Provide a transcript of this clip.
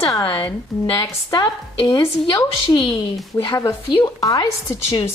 Done. Next up is Yoshi. We have a few eyes to choose.